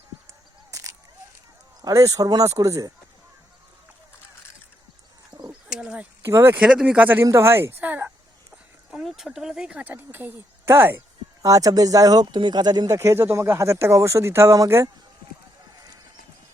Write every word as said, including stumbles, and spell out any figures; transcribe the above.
আরে সর্বনাশ করেছে। হয়ে গেল ভাই। কিভাবে খেলে তুমি কাঁচা ডিমটা ভাই? স্যার, আমি ছোটবেলাতেই কাঁচা ডিম খেয়েছি। তাই? আচ্ছা বেশ, যাই হোক, তুমি কাঁচা ডিমটা খেয়েছো, তোমাকে হাজার টাকা অবশ্যই দিতে হবে আমাকে।